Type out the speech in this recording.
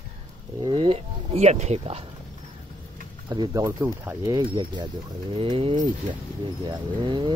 ये फेंका, अभी दौड़ के उठा, ये गया देखो, ये गया, ये।